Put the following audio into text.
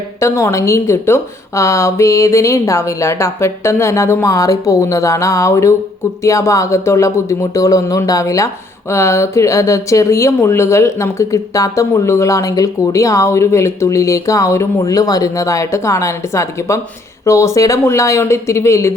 പെട്ടെന്ന് ഉണങ്ങിയും കിട്ടും, വേദനയും ഉണ്ടാവില്ല കേട്ടോ. പെട്ടെന്ന് തന്നെ അത് മാറിപ്പോകുന്നതാണ്. ആ ഒരു കുത്തിയ ഭാഗത്തുള്ള ബുദ്ധിമുട്ടുകളൊന്നും ഉണ്ടാവില്ല. അത് ചെറിയ മുള്ളുകൾ, നമുക്ക് കിട്ടാത്ത മുള്ളുകളാണെങ്കിൽ കൂടി ആ ഒരു വെളുത്തുള്ളിയിലേക്ക് ആ ഒരു മുള്ള് വരുന്നതായിട്ട് കാണാനായിട്ട് സാധിക്കും. ഇപ്പം റോസയുടെ മുള്ളായതുകൊണ്ട് ഇത്തിരി വലുത്.